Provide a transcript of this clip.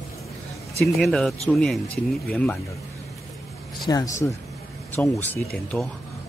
今天的助念已经圆满了，现在是中午11点多。